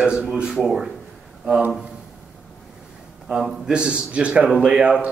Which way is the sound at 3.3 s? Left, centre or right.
Centre.